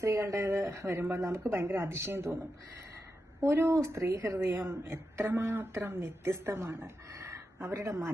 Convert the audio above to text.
സ്ത്രീകളുടേത് വരുമ്പോൾ നമുക്ക് ഭയങ്കര അതിശയം തോന്നും. ഓരോ സ്ത്രീ ഹൃദയം എത്രമാത്രം വ്യത്യസ്തമാണ്. അവരുടെ.